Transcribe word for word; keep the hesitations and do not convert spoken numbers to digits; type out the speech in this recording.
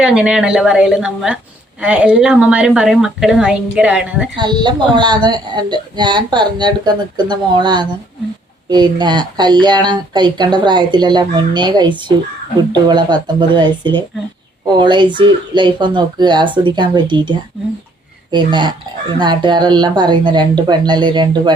അങ്ങനെയാണല്ലോ പറയല്. നമ്മ ആ, എല്ലാ അമ്മമാരും പറയും മക്കള് ഭയങ്കരാണെന്ന്. നല്ല മോളാണ്. എന്റെ ഞാൻ പറഞ്ഞെടുക്കാൻ നിൽക്കുന്ന മോളാണ്. പിന്നെ കല്യാണം കഴിക്കേണ്ട പ്രായത്തിലെല്ലാം മുന്നേ കഴിച്ചു വിട്ടുവള പത്തൊമ്പത് വയസ്സിൽ. കോളേജ് ലൈഫൊന്നും നോക്ക് ആസ്വദിക്കാൻ പറ്റിയില്ല. പിന്നെ ഈ നാട്ടുകാരെല്ലാം പറയുന്ന രണ്ട് പെണ്ണല്ലേ, രണ്ട്.